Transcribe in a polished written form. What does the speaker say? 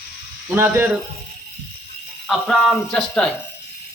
ওনাদের আপ্রাণ চেষ্টায়।